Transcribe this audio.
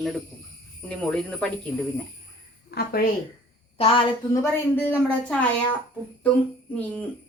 എടുക്കും. ഉണ്ണിമോളിരുന്ന് പഠിക്കുന്നുണ്ട്. പിന്നെ അപ്പോഴേ കാലത്തെന്ന് പറയുന്നത് നമ്മുടെ ചായ, പുട്ടും മീൻ.